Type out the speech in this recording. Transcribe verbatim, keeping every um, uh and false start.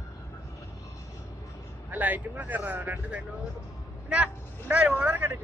ആ ലൈറ്റും കൂടെ കയറാം രണ്ട് സൈഡിലോട്ട്. പിന്നെ ഉണ്ടായി ഓർഡർ.